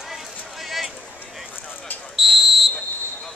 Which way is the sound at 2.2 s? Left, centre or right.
Centre.